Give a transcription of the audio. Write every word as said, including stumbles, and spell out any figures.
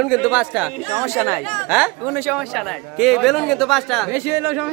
কিন্তু পাঁচটা। সমস্যা নাই। হ্যাঁ, কোনো সমস্যা নাই। কি বেলুন কিন্তু পাঁচটা। বেশি হইলেও।